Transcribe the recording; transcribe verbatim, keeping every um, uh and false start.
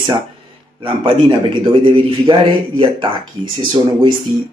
Lampadina, perché dovete verificare gli attacchi, se sono questi.